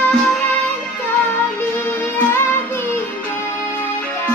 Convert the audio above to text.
Laurento.